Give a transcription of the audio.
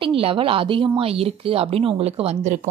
Level அதிகமாக இருக்குது அப்படின்னு உங்களுக்கு வந்திருக்கும்.